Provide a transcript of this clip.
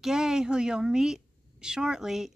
Gay, who you'll meet shortly,